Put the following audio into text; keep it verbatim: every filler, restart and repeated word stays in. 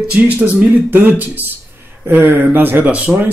Petistas militantes é, nas redações.